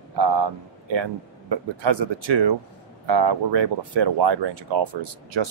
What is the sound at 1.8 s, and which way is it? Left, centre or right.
Speech, right.